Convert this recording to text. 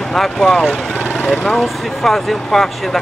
Na qual não se faziam parte da